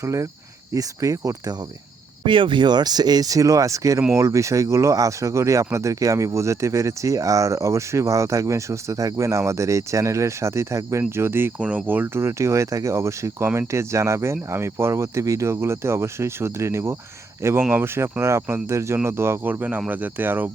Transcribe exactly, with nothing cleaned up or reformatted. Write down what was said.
ফসলের স্প্রে করতে হবে। প্রিয় ভিউয়ার্স, এই ছিল আজকের মূল বিষয়গুলো। আশা করি আপনাদেরকে আমি বোঝাতে পেরেছি। আর অবশ্যই ভালো থাকবেন, সুস্থ থাকবেন, আমাদের এই চ্যানেলের সাথেই থাকবেন। যদি কোনো ভুল ত্রুটি হয়ে থাকে অবশ্যই কমেন্টে জানাবেন, আমি পরবর্তী ভিডিওগুলোতে অবশ্যই শুধরে নিব। এবং অবশ্যই আপনারা আপনাদের জন্য দোয়া করবেন, আমরা যাতে আরও।